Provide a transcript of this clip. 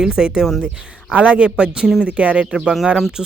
అయితే ఉంది. అలాగే 18 క్యారెట్ బంగారం.